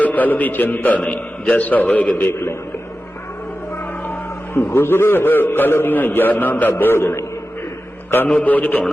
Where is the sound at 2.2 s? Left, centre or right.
Left.